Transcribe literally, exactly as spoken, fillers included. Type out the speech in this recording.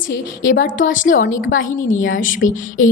এবার তো আসলে অনেক বাহিনী নিয়ে আসবে। এই।